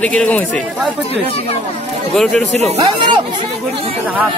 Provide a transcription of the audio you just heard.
কিরকম হয়েছে? গরু টরু ছিল?